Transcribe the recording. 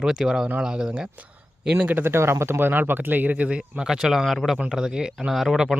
61வது நாள் ஆகுதுங்க. இன்னும் கிட்டத்தட்ட ஒரு 59 நாள் பக்கத்தில் இருக்குது மக்காச்சோளம் அறுவடை பண்ணுறதுக்கு. ஆனால் அறுவடை பண்ண.